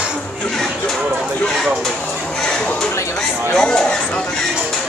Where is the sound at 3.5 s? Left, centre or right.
Centre.